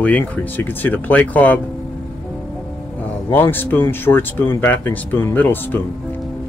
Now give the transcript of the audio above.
Increase. You can see the Play Club, long spoon, short spoon, bathing spoon, middle spoon.